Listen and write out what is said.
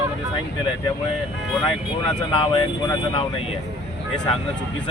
मध्ये सांगितलेलं आहे. त्यामुळे कोणाचं नाव आहे आणि कोणाचं नाव नाही आहे हे सांगणं चुकीचं.